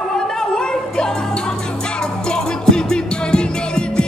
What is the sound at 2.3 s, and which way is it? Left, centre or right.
Music, centre.